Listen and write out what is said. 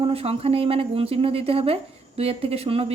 কোনো সংখ্যা নেই মানে গুণ চিহ্ন দিতে হবে। 2-এর থেকে 0।